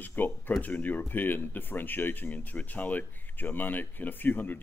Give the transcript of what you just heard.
Got Proto-Indo-European differentiating into Italic, Germanic in a few hundred